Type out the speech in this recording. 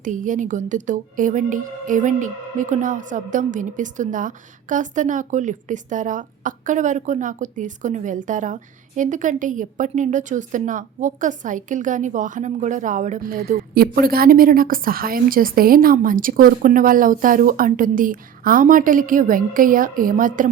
తీయని గొంతుతో, ఏవండి ఏవండి, మీకు నా శబ్దం వినిపిస్తుందా? కాస్త నాకు లిఫ్ట్ ఇస్తారా? అక్కడి వరకు నాకు తీసుకుని వెళ్తారా? ఎందుకంటే ఎప్పటి నుండో చూస్తున్నా ఒక్క సైకిల్ కానీ వాహనం కూడా రావడం లేదు. ఇప్పుడు కానీ మీరు నాకు సహాయం చేస్తే నా మంచి కోరుకున్న వాళ్ళు అవుతారు అంటుంది. ఆ మాటలకి వెంకయ్య ఏమాత్రం.